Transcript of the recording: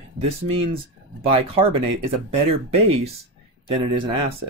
This means bicarbonate is a better base than it is an acid.